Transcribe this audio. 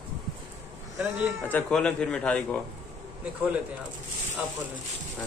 चलें जी। अच्छा खोलें फिर मिठाई को। नहीं खोल लेते हैं, आप खोल लें।